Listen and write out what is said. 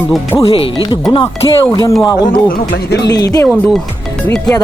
ಒಂದು ಗುಹೆ ಇದು, ಗುಣ ಕೇವ್ ಎನ್ನುವ ಒಂದು ಇಲ್ಲಿ ಇದೇ ಒಂದು ರೀತಿಯಾದ.